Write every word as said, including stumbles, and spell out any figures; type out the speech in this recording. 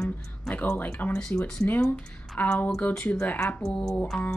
Like, oh, like I wanna see what's new, I will go to the Apple um,